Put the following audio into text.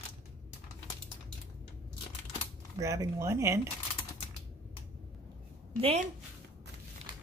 Grabbing one end. Then